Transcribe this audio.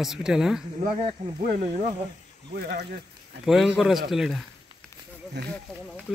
Hospital, হ্যাঁ, ভয়ঙ্কর hospital এটা।